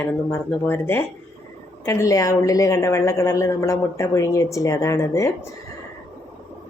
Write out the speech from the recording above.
ഞാനൊന്നും മറന്നു പോരുതേ. കണ്ടില്ലേ, ആ ഉള്ളിൽ കണ്ട വെള്ള കളറിൽ നമ്മളാ മുട്ട പുഴുങ്ങി വെച്ചില്ലേ, അതാണത്.